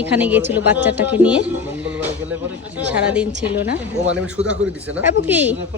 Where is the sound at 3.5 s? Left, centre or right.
Left.